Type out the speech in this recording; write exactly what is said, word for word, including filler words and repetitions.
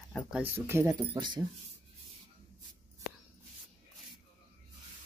अब कल सूखेगा तो ऊपर से।